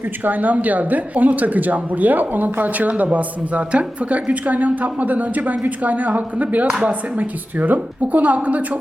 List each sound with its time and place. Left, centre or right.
0.3 s a woman's voice: right